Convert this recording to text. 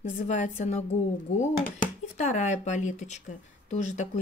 Называется она Go Go. И вторая палеточка, тоже такой.